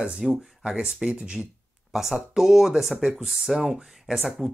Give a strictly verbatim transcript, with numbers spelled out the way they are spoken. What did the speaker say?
Brasil a respeito de passar toda essa percussão, essa cultura.